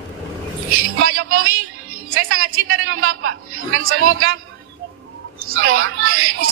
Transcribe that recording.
Pak Jokowi, saya sangat cinta dengan Bapak dan semoga.